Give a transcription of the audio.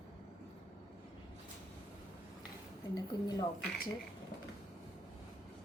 പിന്നെ കുഞ്ഞ് ലോക്കറ്റ്.